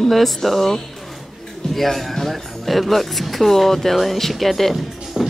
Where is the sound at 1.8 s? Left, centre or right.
Centre.